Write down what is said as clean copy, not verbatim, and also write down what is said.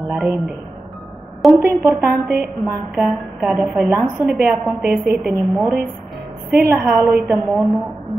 La rende. Pontu importante maka kada fallansu ne'ebé akontese iha ita-nia moris sei la halo ita monu.